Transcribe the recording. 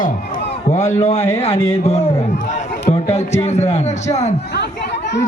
Ball no आहे आणि हे 2 run, total 3 run. रक्षण.